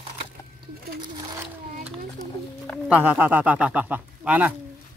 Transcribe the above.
តោះតោះតោះតោះតោះតោះតោះបានណា។